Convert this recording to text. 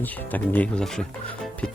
Tak mniej, bo zawsze.